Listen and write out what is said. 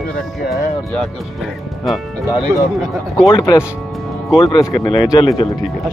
रख के आया और जाके उसको निकालेगा। Cold press करने लगे। चले चले ठीक है।